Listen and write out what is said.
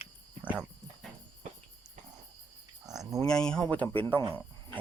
นะครับ หนูใหญ่เฮาบ่จำเป็นต้องให